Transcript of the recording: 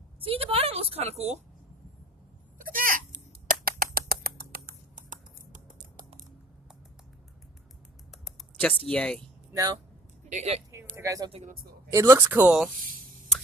See, the bottom looks kind of cool. Look at that. Just yay. No? You guys don't think it looks cool? Okay. It looks cool.